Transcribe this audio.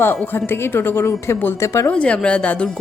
ওখান থেকেই টোটো করে উঠে বলতে পারো যে আমরা দাদুর।